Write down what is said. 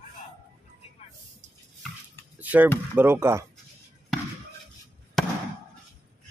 Serve Baroka.